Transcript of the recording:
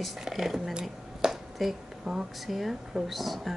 Yeah, the magnetic box here, close.